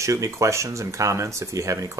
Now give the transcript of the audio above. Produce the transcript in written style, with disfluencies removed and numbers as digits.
Shoot me questions and comments if you have any questions.